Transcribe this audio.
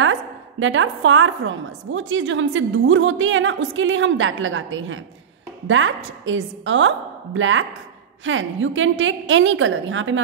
That are far from us. वो चीज़ जो हमसे दूर होती है ना, उसके लिए हम दैट लगाते हैं। That is a black hen. You can take any colour. यहाँ पे मैं